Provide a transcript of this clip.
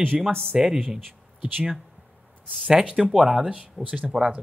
Planejei uma série, gente, que tinha 7 temporadas, ou 6 temporadas.